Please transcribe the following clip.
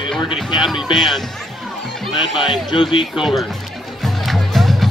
The Oregon Academy Band, led by Josie Coburn.